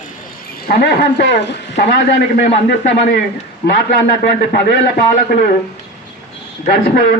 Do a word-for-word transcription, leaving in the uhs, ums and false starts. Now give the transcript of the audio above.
సమూహంతో సమాజానికి మేము అందిస్తామని మాట్లాడినటువంటి పదేళ్ల పాలకులు గడిచిపోయి.